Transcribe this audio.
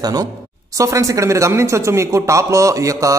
so friends, ఇక్కడ మీరు గమనించవచ్చు, మీకు టాప్ లో ఈ యొక్క